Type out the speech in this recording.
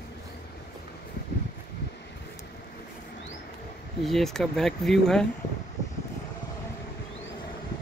ये इसका back view है।